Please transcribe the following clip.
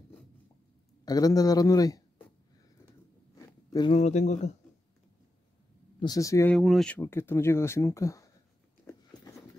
Agranda la ranura ahí. Pero no lo tengo acá. No sé si hay alguno hecho porque esto no llega casi nunca.